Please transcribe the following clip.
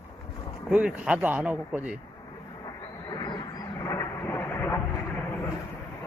거기 가도 안 하고 거지.